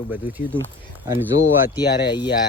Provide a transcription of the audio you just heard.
બધું થયું હતું. અને જો અત્યારે અહીંયા.